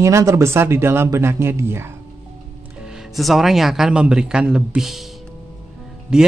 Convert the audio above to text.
Keinginan terbesar di dalam benaknya dia. Seseorang yang akan memberikan lebih. Dia